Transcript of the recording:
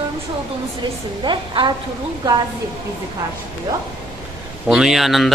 Görmüş olduğunuz resimde Ertuğrul Gazi bizi karşılıyor. Onun yanında.